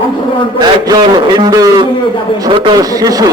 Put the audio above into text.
একজন হিন্দু ছোট শিশু।